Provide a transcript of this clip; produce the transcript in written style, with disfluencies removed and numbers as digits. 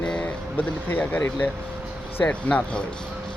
બદલી થયા કરે એટલે સેટ ના થવાય.